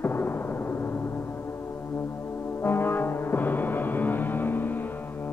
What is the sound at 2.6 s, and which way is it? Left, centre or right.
Music, left.